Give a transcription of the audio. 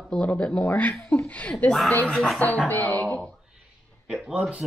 A little bit more. This space is so big. It looks